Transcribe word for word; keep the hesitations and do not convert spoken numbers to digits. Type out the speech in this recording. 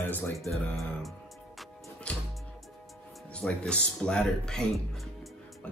It's like that, um, it's like this splattered paint.